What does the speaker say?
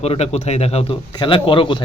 করোটা কোথায় দেখাও তো, খেলা করো কোথায়?